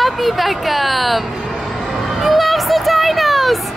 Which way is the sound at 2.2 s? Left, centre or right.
Centre.